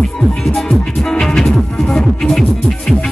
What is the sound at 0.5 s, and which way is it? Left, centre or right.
Music, centre.